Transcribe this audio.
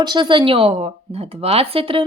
За нього на 23.